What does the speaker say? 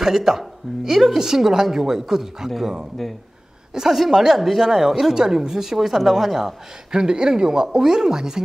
사겠다. 이렇게 신고를 하는 경우가 있거든요, 가끔. 네. 네. 사실 말이 안 되잖아요. 1억짜리 무슨 10억에 산다고 하냐. 그런데 이런 경우가 의외로 많이.